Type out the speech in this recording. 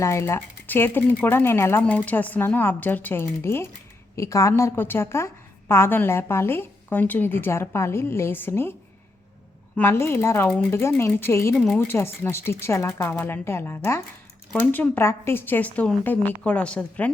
ఇలా ఇలా చేతిని కూడా నేను ఎలా మూవ్ చేస్తున్నానో అబ్జర్వ్ చేయండి. ఈ కార్నర్కి వచ్చాక పాదం లేపాలి, కొంచెం ఇది జరపాలి లేసుని. మళ్ళీ ఇలా రౌండ్గా నేను చెయ్యిని మూవ్ చేస్తున్నా, స్టిచ్ ఎలా కావాలంటే అలాగా. కొంచెం ప్రాక్టీస్ చేస్తూ ఉంటే మీకు కూడా వస్తుంది ఫ్రెండ్స్.